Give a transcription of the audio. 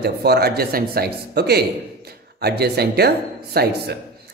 For adjacent sides. Okay, adjacent sides.